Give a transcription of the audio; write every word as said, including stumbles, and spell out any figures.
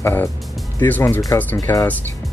Uh, these ones were custom cast.